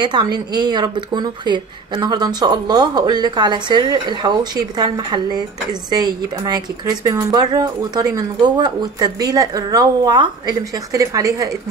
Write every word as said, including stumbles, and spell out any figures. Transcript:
عاملين إيه؟ يا رب تكونوا بخير. النهارده ان شاء الله هقولك على سر الحواوشي بتاع المحلات، إزاي يبقى معاكي كريسبي من بره وطري من جوه، والتتبيله الروعة اللي مش هيختلف عليها اتنين.